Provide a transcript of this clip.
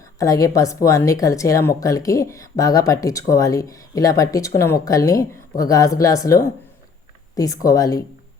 అలాగే పసుపు అన్నీ కలిసేలా ముక్కలకి బాగా పట్టించుకోవాలి. ఇలా పట్టించుకున్న ముక్కల్ని ఒక గాజు గ్లాసులో తీసుకోవాలి.